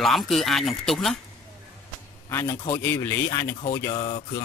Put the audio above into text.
ឡំគឺអាចនឹងផ្ទុះណាអាចនឹងខូចអ៊ីវលីអាចនឹងខូចគ្រឿង។